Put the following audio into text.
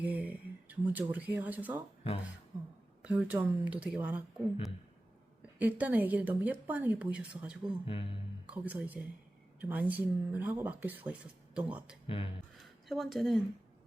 되게 전문적으로 케어하셔서 배울 점도 되게 많았고 일단은 애기를 너무 예뻐하는 게 보이셨어가지고 거기서 이제 좀 안심을 하고 맡길 수가 있었던 것 같아. 세 번째는